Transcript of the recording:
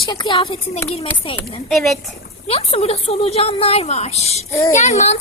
Keşke kıyafetine girmeseydin. Evet. Biliyor musun, burada solucanlar var. Gel.